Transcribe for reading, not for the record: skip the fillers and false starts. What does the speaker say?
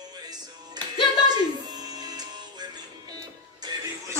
Yeah, that is.